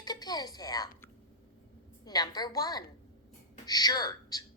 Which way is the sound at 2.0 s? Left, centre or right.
Centre.